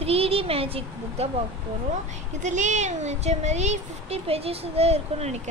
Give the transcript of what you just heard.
3D magic book தான் பார்க்க போகிறோம். இதுலேயே நினச்ச மாதிரி 50 பேஜஸ் தான் இருக்கும்னு நினைக்கிறேன்.